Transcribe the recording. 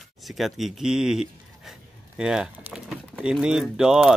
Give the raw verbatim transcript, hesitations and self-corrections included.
Sikat gigi. Ya. Ini dot.